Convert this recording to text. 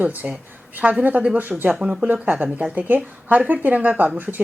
চলছে। স্বাধীনতা দিবস উদযাপন উপলক্ষে আগামীকাল থেকে হর ঘর তিরঙ্গা কর্মসূচি।